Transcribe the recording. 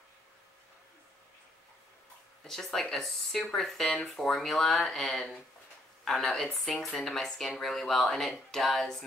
It's just like a super thin formula, and I don't know, it sinks into my skin really well, and it does